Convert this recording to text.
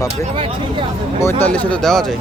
বাপরে, 45-এ তো দেওয়া যায়।